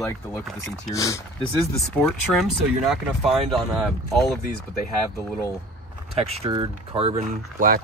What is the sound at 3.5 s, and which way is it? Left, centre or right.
Speech, centre.